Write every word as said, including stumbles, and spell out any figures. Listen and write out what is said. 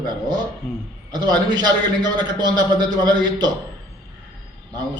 ಹ್ಮ್. ಅಥವಾ ಅನಿಮಿಷಾರಿಗೆ ಲಿಂಗವನ್ನು ಕಟ್ಟುವಂತಹ ಪದ್ಧತಿ ಮೊದಲೇ ಇತ್ತು. ನಾವು.